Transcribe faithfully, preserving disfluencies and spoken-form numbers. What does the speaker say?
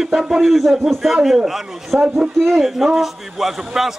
Temporise pour Sall. Sall pour qui? Non. Du bois, je pense.